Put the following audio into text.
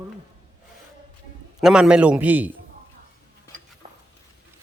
น้ำมันไม่ลงพี่